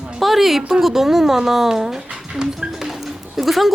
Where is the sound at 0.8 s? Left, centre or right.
Centre.